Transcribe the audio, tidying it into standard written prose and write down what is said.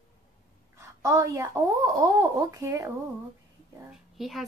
Oh, yeah. Oh, okay. Oh, okay. Yeah. He has